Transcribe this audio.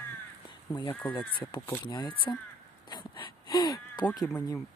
Моя колекція поповняється. Поки мені